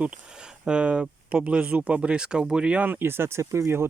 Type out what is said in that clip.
Тут поблизу побризкав бур'ян і зацепив його.